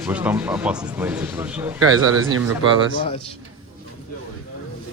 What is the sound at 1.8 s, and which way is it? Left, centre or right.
Speech, right.